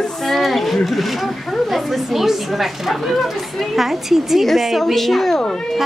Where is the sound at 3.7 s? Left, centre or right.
Centre.